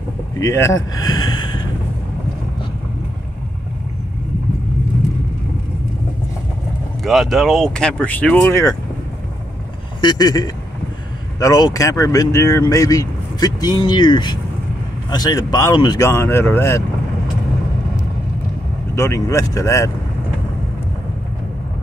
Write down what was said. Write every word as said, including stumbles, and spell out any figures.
Yeah. God, that old camper's still there. That old camper been there maybe fifteen years. I say the bottom is gone out of that. There's nothing left of that.